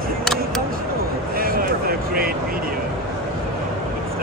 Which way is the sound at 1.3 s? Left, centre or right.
Right.